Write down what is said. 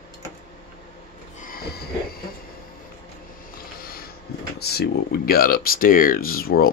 Let's see what we got upstairs. This is where all